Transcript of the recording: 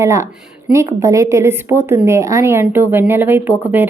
నీకు భలే తెలిసిపోతుంది అని అంటూ వెన్నెల వైపు ఒక.